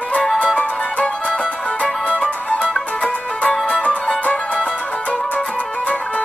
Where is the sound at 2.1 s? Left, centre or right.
Left.